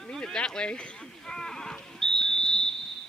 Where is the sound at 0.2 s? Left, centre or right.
Centre.